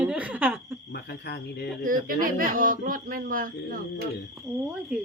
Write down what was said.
เด้อค่ะ มาข้างๆนี้เด้อ ถือก็ได้ไปออกรถแม่นบ่น้อง เออ โอ้ยถือ